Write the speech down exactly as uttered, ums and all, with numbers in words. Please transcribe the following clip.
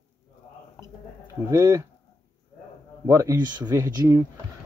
Vamos ver. Bora. Isso, verdinho.